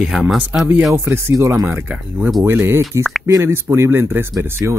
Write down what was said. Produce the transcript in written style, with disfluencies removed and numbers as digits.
Que jamás había ofrecido la marca. El nuevo LX viene disponible en tres versiones.